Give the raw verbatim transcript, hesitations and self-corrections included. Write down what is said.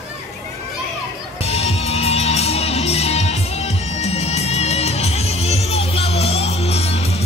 (no speech)